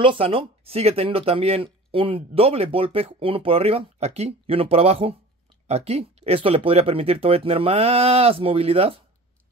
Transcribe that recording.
Lozano sigue teniendo también un doble ball peg, uno por arriba, aquí, y uno por abajo, aquí. Esto le podría permitir todavía tener más movilidad.